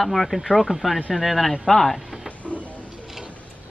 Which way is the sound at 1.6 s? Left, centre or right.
Centre.